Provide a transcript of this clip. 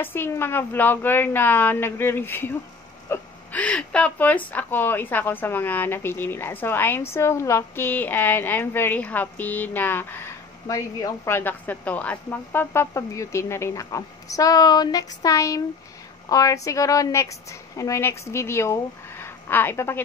Kasing mga vlogger na nagre-review. Tapos, ako, isa ako sa mga napili nila. So, I'm so lucky and I'm very happy na ma-review ang products na to at magpapapa-beauty na rin ako. So, next time, or siguro in my next video, ipapakita.